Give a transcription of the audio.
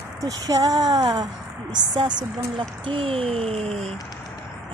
Ito siya. Yung isa, sobrang laki.